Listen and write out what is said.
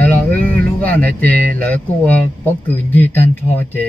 Là lúc vào này thì lỡ cô có cử gì tan cho thì.